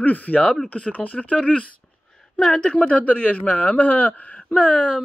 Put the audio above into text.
Plus fiable que ce constructeur russe. ما عندك ما تهدر يا جماعة، ما.